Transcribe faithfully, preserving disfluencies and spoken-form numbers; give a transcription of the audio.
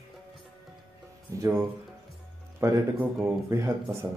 जो पर्यटकों को बेहद पसंद।